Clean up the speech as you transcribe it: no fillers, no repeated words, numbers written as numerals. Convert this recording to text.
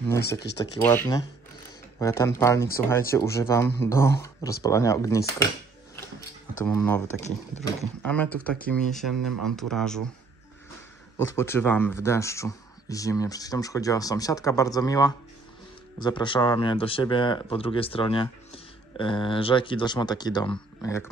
Jest jakiś taki ładny. Bo ja ten palnik, słuchajcie, używam do rozpalania ogniska. A tu mam nowy taki drugi. A my tu w takim jesiennym anturażu odpoczywamy w deszczu i zimnie. Przed chwilą przychodziła sąsiadka bardzo miła. Zapraszała mnie do siebie po drugiej stronie rzeki. Doszło taki dom jak